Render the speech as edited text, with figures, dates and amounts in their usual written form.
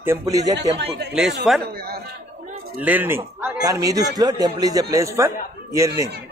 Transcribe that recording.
Temple is a temple place for learning, కానీ మీ దృష్టిలో temple is a place for earning.